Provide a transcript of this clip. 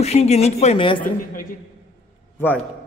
O Xing Ling foi mestre, hein? Vai.